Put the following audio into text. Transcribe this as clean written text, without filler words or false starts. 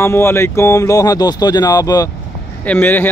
السلام علیکم۔ لو ہاں دوستو جناب، ایہہ میرے۔